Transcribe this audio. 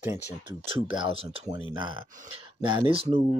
Extension through 2029. Now, this new